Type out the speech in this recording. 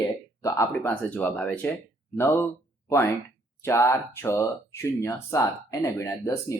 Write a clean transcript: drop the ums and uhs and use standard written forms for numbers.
તો આપણી પાસે જવાબ આવે છે 9.4607 એને ગુણ્યા 10ની.